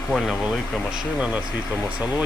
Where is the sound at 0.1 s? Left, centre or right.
Centre.